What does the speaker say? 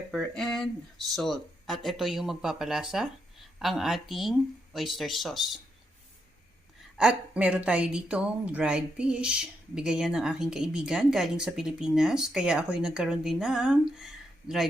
Pepper and salt. At ito yung magpapalasa, ang ating oyster sauce. At meron tayo ditong dried fish. Bigay yan ng aking kaibigan galing sa Pilipinas. Kaya ako'y nagkaroon din ng dried